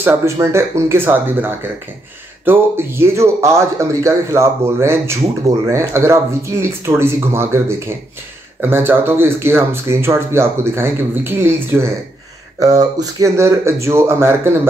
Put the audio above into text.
Establishment है उनके साथ भी बना के रखें। तो ये जो आज अमेरिका के ख़िलाफ़ बोल रहे हैं, झूठ बोल रहे हैं, अगर आप विकीलीक्स थोड़ी सी घुमा कर देखें, मैं चाहता हूँ कि इसकी हम स्क्रीनशॉट्स भी आपको दिखाएं कि विकीलीक्स जो है उसके अंदर जो अमेरिकन।